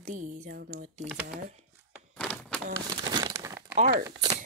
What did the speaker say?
These, I don't know what these are. Art.